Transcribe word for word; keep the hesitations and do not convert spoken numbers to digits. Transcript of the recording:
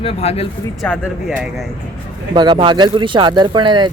में भागलपुरी चादर भी आएगा एक. बघा, भागलपुरी चादर पण आहे.